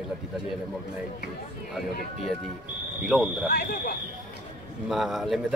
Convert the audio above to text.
Quella di Daniele Mormeggi alle Olimpiadi di Londra. Ma le medaglie